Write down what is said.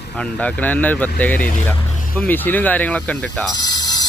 ഉണ്ടാക്കണ തന്നെ ഒരു പ്രത്യേക രീതിയിലാണ്. ഇപ്പം മെഷീനും കാര്യങ്ങളൊക്കെ ഉണ്ട് കേട്ടോ.